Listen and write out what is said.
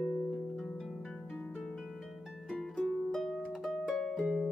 (no speech)